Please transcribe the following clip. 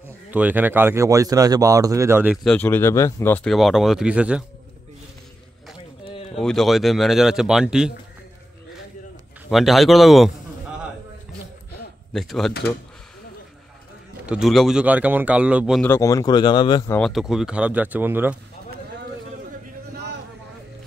তো এখানে কালকে পজিশন আছে 12টা থেকে, যারা দেখতে চাও চলে যাবে, 10 থেকে 12টার মধ্যে 30 আছে। ওই দেখো এদের ম্যানেজার আছে বান্টি, বান্টি হাই করে দেখো, দেখতে পাচ্ছ। তো দুর্গাপুজো কার কেমন কাটলো বন্ধুরা কমেন্ট করে জানাবে। আমার তো খুবই খারাপ যাচ্ছে বন্ধুরা।